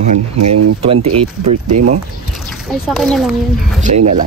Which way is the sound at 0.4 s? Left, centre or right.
Right.